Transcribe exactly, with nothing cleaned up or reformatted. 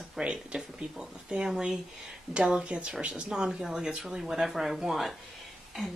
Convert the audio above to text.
Separate the different people in the family, delicates versus non-delicates, really whatever I want. And